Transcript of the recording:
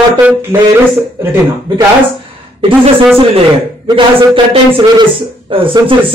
Important layer is retina, because it is a sensory layer, because it contains various sensory.